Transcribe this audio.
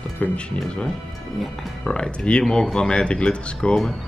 Dat puntje hier zo, hè? Ja. Right, hier mogen van mij de glitters komen.